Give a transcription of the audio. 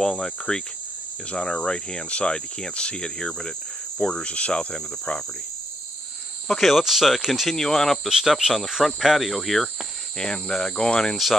Walnut Creek is on our right-hand side. You can't see it here, but it borders the south end of the property. Okay, let's continue on up the steps on the front patio here and go on inside.